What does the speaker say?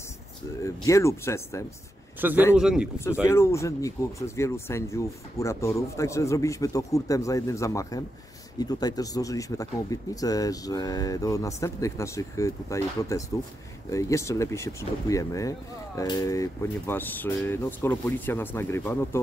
Wielu przestępstw. Przez wielu urzędników tutaj. Przez wielu urzędników, przez wielu sędziów, kuratorów. Także zrobiliśmy to hurtem za jednym zamachem. I tutaj też złożyliśmy taką obietnicę, że do następnych naszych tutaj protestów jeszcze lepiej się przygotujemy, ponieważ no, skoro policja nas nagrywa, no to